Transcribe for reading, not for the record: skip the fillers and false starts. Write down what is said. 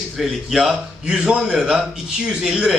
Litrelik yağ 110 liradan 250 liraya.